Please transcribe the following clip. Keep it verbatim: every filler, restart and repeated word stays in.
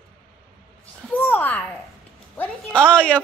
Sport. What is your Oh, your